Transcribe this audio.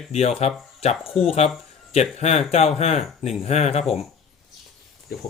เดียวครับ จับคู่ครับ 759515 ครับผม เดี๋ยวผม